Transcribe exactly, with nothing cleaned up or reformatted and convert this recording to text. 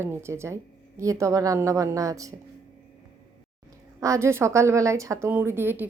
নিচে যাই, গিয়ে তো আবার রান্না বান্না আছে। আজও সকালবেলায় ছাতু মুড়ি দিয়ে।